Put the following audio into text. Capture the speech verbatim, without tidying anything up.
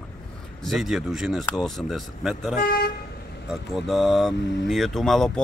Zid je dužine sto osamdeset metara, tako da nije tu malo posla.